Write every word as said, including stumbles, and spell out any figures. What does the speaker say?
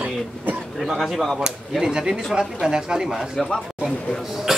Terima kasih Pak Kapolres. Ini jadi ini surat ini banyak sekali, Mas. Gak apa-apa.